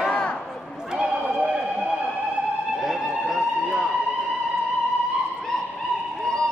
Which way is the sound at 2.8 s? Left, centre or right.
Centre.